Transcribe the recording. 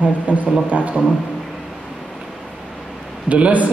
Hei, kanns de locker kommen. The lesson.